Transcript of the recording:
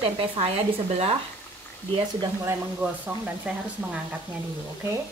Tempe saya di sebelah, dia sudah mulai menggosong dan saya harus mengangkatnya dulu, oke?